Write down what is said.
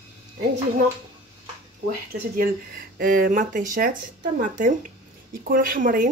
عندي هنا واحد ثلاثة ديال مطيشات طماطم يكونوا حمرين.